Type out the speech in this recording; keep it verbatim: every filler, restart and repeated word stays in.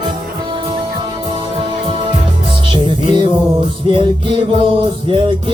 Skrzypi wóz, wielki wóz, wielki.